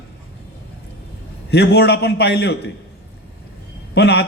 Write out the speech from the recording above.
हे बोर्ड आपण पाहिले होते, पण.